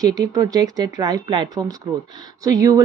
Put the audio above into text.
Projects that drive platforms growth. So you will